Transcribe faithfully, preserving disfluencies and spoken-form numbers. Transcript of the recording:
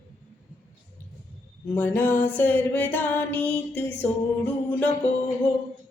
मना सर्वदा नीत सोडू नको हो.